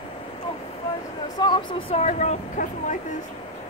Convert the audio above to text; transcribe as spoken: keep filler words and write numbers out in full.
Oh, fudge, no. So, I'm so sorry, bro, for cussing like this.